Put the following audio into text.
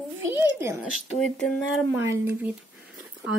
Уверена, что это нормальный вид.